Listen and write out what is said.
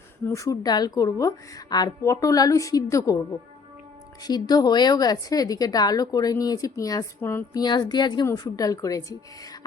মুসুর ডাল করব আর পটল আলু সিদ্ধ করব। সিদ্ধ হয়েও গেছে, এদিকে ডালও করে নিয়েছি, পেঁয়াজ ফোড়ন, পেঁয়াজ দিয়ে আজকে মুসুর ডাল করেছি।